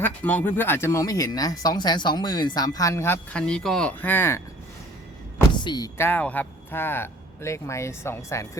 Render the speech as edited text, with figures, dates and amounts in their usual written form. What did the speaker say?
มองเพื่อนๆอาจจะมองไม่เห็นนะ 223,000 ครับ คันนี้ก็ 549 ครับ ถ้าเลขไมล์200,000ขึ้น